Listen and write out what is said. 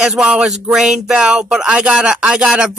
As well as Grainville, but I got a